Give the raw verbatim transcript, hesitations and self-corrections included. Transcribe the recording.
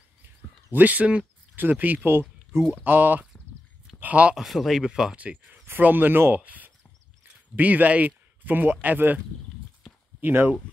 Listen to the people who are part of the Labour Party from the North, be they from whatever, you know,